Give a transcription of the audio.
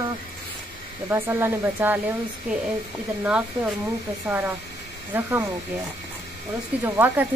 कि बस अल्लाह ने बचा लिया। उसके इधर नाक पे और मुंह पे सारा जख्म हो गया है और उसकी जो वाकर थी।